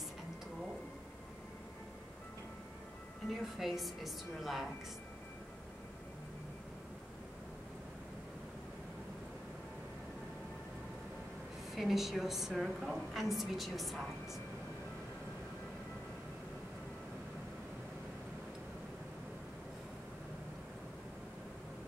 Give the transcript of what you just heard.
And tall, and your face is relaxed. Finish your circle and switch your sides.